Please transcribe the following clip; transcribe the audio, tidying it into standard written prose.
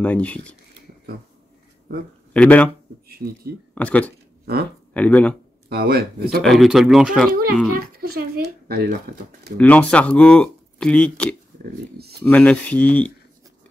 Magnifique. Attends. Hop. Elle est belle, hein? Trinity. Un Scott. Hein? Elle est belle, hein? Ah ouais, mais sympa. Avec l'étoile blanche, là. Elle est où la carte que j'avais? Elle est là, attends. Lansargot, Clic, Elle est ici. Manaphy,